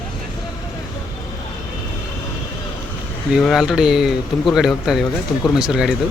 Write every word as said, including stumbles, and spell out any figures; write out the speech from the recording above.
ಇವಾಗ ಆಲ್ರೆಡಿ ತುಮಕೂರು ಗಾಡಿ ಹೋಗ್ತಾ ಇದೆ. ಇವಾಗ ತುಮಕೂರು ಮೈಸೂರು ಗಾಡಿ ಇದು.